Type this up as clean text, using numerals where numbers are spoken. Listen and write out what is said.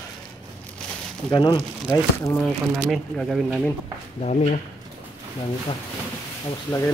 Ganon guys, ang mga kon namin, gagawin namin. Dami oh. Dami pa. Tapos lagay.